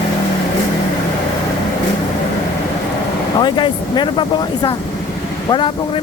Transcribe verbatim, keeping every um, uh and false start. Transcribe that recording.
Okay guys, meron pa po isa. Wala pong